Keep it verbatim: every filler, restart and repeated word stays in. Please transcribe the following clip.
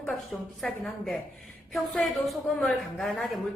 값이 좀 비싸긴 한데 평소에도 소금을 간간하게 물.